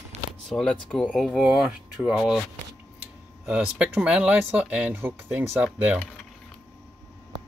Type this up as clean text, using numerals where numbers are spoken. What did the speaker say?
So let's go over to our spectrum analyzer and hook things up there.